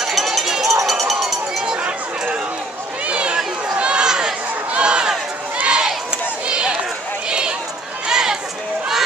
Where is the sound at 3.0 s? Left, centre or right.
Right.